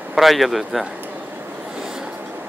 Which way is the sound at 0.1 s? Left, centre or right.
Centre.